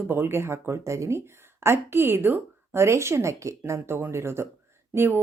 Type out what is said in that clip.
ಬೌಲ್ಗೆ ಹಾಕ್ಕೊಳ್ತಾ ಇದ್ದೀನಿ. ಅಕ್ಕಿ ಇದು ರೇಷನ್ ಅಕ್ಕಿ ನಾನು ತೊಗೊಂಡಿರೋದು. ನೀವು.